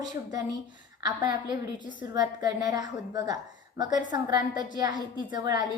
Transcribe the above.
शब्दांनी आपण आपल्या व्हिडिओची सुरुवात करणार आहोत. बघा, मकर संक्रांत जी आहे ती जवळ आली.